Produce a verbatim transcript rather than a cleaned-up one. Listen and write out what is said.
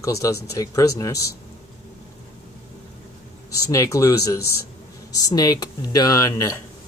Knuckles doesn't take prisoners. Snake loses. Snake done.